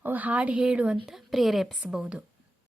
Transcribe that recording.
ಅವ್ರು ಹಾಡು ಹೇಳು ಅಂತ ಪ್ರೇರೇಪಿಸ್ಬೋದು.